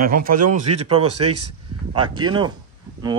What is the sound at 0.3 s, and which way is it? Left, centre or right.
Speech, right.